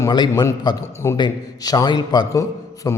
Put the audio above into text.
மலை மண் பார்த்தோம், மவுண்டைன் சாயில் பார்த்தோம். ஸோ.